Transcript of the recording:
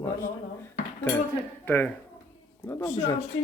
No. Te. No dobrze.